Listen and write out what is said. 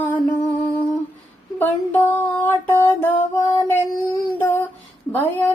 ಬಂಡಾಟದವನೆಂದು.